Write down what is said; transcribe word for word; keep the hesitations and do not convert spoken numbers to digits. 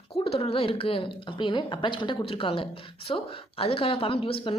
கூட்டுத்தொடர் தான் இருக்குது அப்படின்னு அப்ராக்சிமேட்டாக கொடுத்துருக்காங்க. ஸோ அதுக்கான ஃபார்மேட் யூஸ் பண்ணி.